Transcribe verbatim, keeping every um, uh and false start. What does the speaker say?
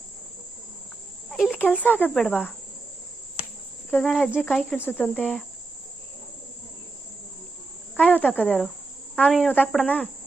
ಇಲ್ಲಿ ಕೆಲಸ ಆಗೋದು ಬೇಡವಾ? ಕೆಲಸ. ಅಜ್ಜಿ ಕಾಯಿ ಕಳ್ಸುತ್ತಂತೆ. ಕಾಯಿ ಹೊತ್ತಾಕೋದ್ಯಾರು? ನಾನು ನೀನು ಹೊತ್ತಾಕ್ಬಿಡೋಣ.